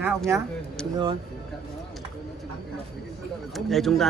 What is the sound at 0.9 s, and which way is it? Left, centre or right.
Speech, centre.